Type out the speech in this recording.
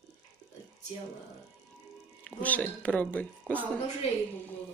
Тело. Кушай, пробуй. Вкусно? А, он уже ему голову.